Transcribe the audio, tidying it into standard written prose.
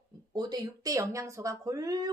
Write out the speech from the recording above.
5대 6대 영양소가 골고루.